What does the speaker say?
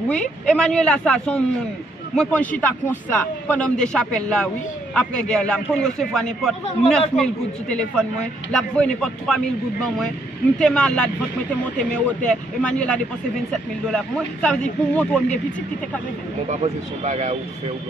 Wi, Emmanuela sa son moun mwen konn chita konsa pandan m Dechapèl la wi, aprè gè la, m konn resevwa nenpòt 9000 goud sou telefòn mwen, l ap voye nenpòt 3000 goud ban mwen, m te malad, vant mwen te monte men wotè, Emmanuela depanse 27 000 dola pou mwen, sa vle di pou m montre w m gen pitit ki te ka leve. Men w pa panse se yon bagay ou fè oubyen.